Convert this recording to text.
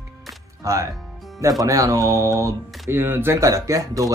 はい。で、やっぱね、前回だっけ動画。